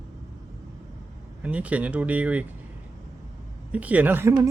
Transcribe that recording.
อันนี้เขียนยังดูดีกว่าอีก นี่เขียนอะไรมา